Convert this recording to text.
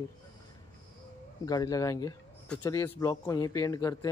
गाड़ी लगाएंगे। तो चलिए इस ब्लॉग को यहीं पे एंड करते हैं।